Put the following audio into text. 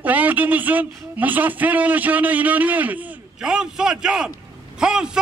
Ordumuzun muzaffer olacağına inanıyoruz. Cansa can, kansa.